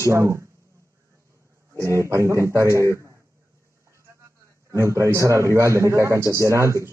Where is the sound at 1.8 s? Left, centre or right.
Right.